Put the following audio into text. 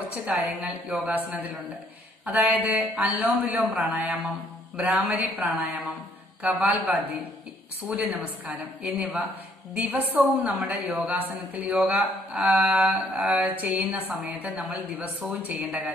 കുറച്ച് കാര്യങ്ങൾ യോഗാസനത്തിലുണ്ട്. അതായത് അനുലോം വിലോം പ്രാണായാമം, ഭ്രാമരി പ്രാണായാമം, കപാൽഭാതി, സൂര്യ നമസ്കാരം എന്നിവ ദിവസവും നമ്മുടെ യോഗാസനത്തിൽ യോഗ ചെയ്യുന്ന സമയത്ത് നമ്മൾ ദിവസവും ചെയ്യേണ്ട കാര്യം.